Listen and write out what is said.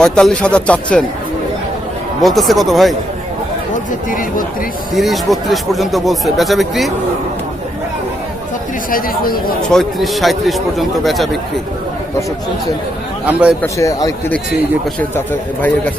45,000 চাচ্ছেন, বলতেছে কত ভাই? বলছে 30-32। 30-32 পর্যন্ত বলছে। বেচা বিক্রি? 36-37 পর্যন্ত। 36-37 পর্যন্ত বেচা বিক্রি। দর্শক শুনছেন, আমরা এই পাশে আরেকটি দেখছি, এই যে পাশে চাচা ভাইয়ের কাছে।